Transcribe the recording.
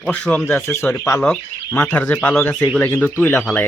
পশম যে আছে, সরি পালক, মাথার যে পালক আছে এগুলা কিন্তু তুইলা ফেলায়।